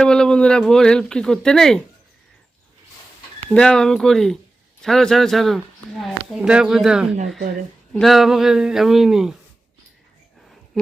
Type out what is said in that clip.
বলো বন্ধুরা, বউর হেল্প কি করতে নেই? দাও, আমি করি। ছাড়ো ছাড়ো ছাড়ো, দাও দাও দাও আমাকে, আমি নিই।